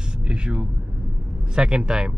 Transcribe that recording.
Issue second time.